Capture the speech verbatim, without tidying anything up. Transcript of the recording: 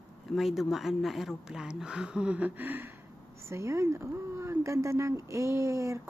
May dumaan na eroplano. So, yun. Oh, ang ganda ng air.